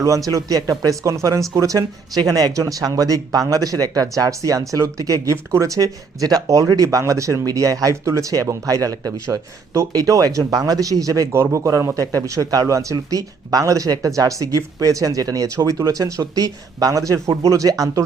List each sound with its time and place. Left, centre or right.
0.3 s speech: right
11.3 s speech: right